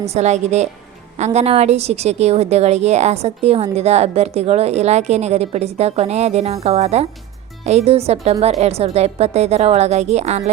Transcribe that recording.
ಆಹ್ವಾನಿಸಲಾಗಿದೆ. ಅಂಗನವಾಡಿ ಶಿಕ್ಷಕಿ ಹುದ್ದೆಗಳಿಗೆ ಆಸಕ್ತಿ ಹೊಂದಿದ ಅಭ್ಯರ್ಥಿಗಳು ಇಲಾಖೆ ನಿಗದಿಪಡಿಸಿದ ಕೊನೆಯ ದಿನಾಂಕವಾದ 5 ಸೆಪ್ಟೆಂಬರ್ 2025ರ ಒಳಗಾಗಿ ಆನ್ಲೈನ್.